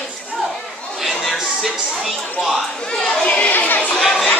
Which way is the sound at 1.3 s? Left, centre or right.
Centre.